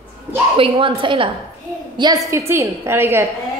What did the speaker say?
Quỳnh One Taylor. Yes, 15. Very good.